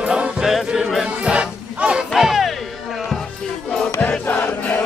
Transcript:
Przeżyłem sam. Te czarne.